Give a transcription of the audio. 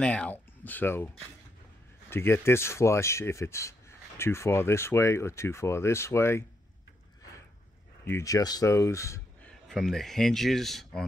Out. So to get this flush, if it's too far this way or too far this way, you adjust those from the hinges on.